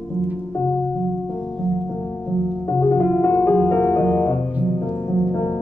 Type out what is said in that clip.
(no speech)